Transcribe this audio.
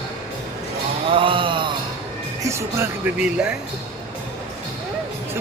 சூப்பராக இருக்கு பேபி. இல்லை?